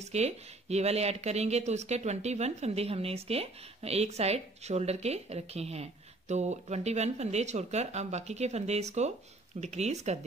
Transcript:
इसके ये वाले ऐड करेंगे तो इसके 21 फंदे हमने इसके एक साइड शोल्डर के रखे हैं। तो 21 फंदे छोड़कर अब बाकी के फंदे इसको डिक्रीज कर।